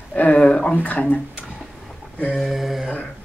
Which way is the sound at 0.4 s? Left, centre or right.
Centre.